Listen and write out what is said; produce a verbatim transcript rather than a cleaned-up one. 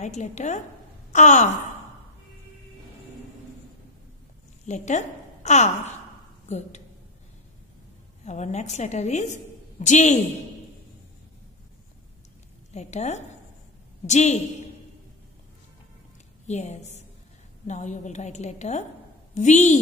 Write letter R. Letter R. Good. Our next letter is J. Letter J. Yes. Now you will write letter V.